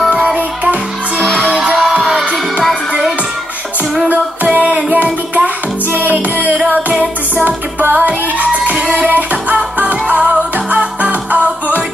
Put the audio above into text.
어디까지 더 깊이 빠져들지. 중독된 향기까지 그렇게 뒤섞여버리지. 그래. Oh, oh, oh, oh, oh, oh.